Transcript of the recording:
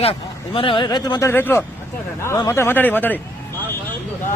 ಯಜಮಾನ್ರೆ, ರೈತರು ಮಾತಾಡಿ, ರೈತರು ಮಾತಾಡಿ ಮಾತಾಡಿ ಮಾತಾಡಿ.